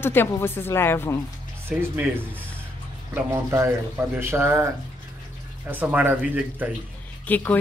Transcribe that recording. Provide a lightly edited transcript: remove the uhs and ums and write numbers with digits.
Quanto tempo vocês levam? 6 meses para montar ela, para deixar essa maravilha que tá aí. Que coisa.